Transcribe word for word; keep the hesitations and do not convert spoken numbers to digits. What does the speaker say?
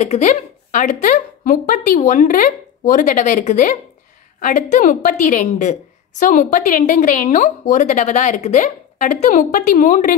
இருக்குது. அடுத்து முப்பத்தி ஒன்று ஒரு தடவை இருக்குது. அடுத்து முப்பத்தி ரெண்டு. ஸோ முப்பத்தி ரெண்டுங்கிற எண்ணும் ஒரு தடவை தான் இருக்குது. அடுத்து முப்பத்தி மூன்று.